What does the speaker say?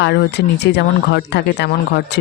আর হচ্ছে নিচে যেমন ঘট থাকে তেমন ঘট ছিল।